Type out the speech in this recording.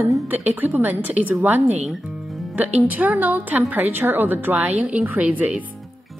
When the equipment is running, the internal temperature of the drying increases.